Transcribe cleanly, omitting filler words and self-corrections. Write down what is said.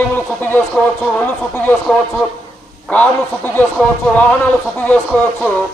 శుద్ధి చేసుకోవచ్చు, ఒళ్ళు శుద్ధి చేసుకోవచ్చు, కార్లు శుద్ధి చేసుకోవచ్చు, వాహనాలు శుద్ధి చేసుకోవచ్చు.